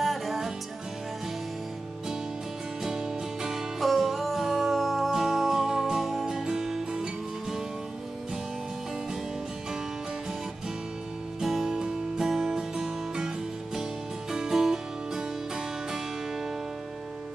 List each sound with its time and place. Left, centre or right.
0.0 s music: centre
3.4 s music: centre
11.4 s music: centre
14.3 s music: centre